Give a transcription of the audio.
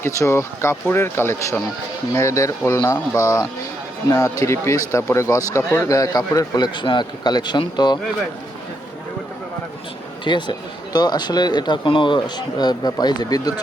কিছু কাপড়ের কালেকশন, মেয়েদের ওড়না বা থ্রি পিস, তারপরে গজ কাপড়, কাপড়ের কালেকশন। তো ঠিক আছে, তো আসলে এটা কোনো ব্যাপার, এই যে বিদ্যুৎ।